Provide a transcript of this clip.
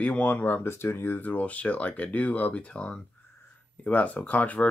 Be one where I'm just doing usual shit like I do. I'll be telling you about some controversial.